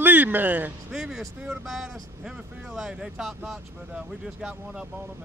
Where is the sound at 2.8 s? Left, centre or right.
Centre.